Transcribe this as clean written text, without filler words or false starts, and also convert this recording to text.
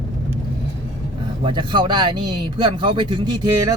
กว่าจะเข้าได้นี่เพื่อนเขาไปถึงที่เทแล้ว